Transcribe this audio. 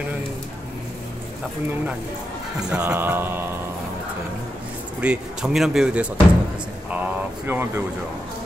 나쁜 놈은 아니에요. 아, 그래요? 우리 정민원 배우에 대해서 어떻게 생각하세요? 아, 훌륭한 배우죠.